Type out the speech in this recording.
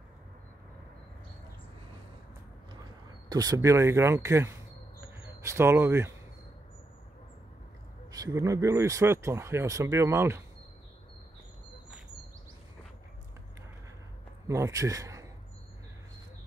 Tu su bile igranke, stolovi. Sigurno je bilo i svetlo, ja sam bio mali. Znači,